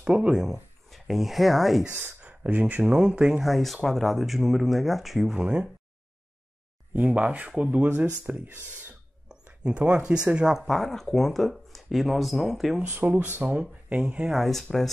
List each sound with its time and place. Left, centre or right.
0.0 s speech: centre
2.0 s speech: right
3.4 s speech: centre
5.3 s speech: centre
6.9 s speech: right
9.3 s speech: centre
10.6 s speech: centre
12.8 s speech: right
13.4 s speech: right
14.3 s speech: centre